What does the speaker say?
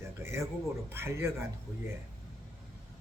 그 애굽으로 팔려간 후에.